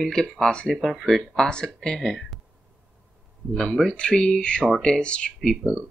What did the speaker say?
मील के फासले पर फिट आ सकते हैं। Number 3, shortest people.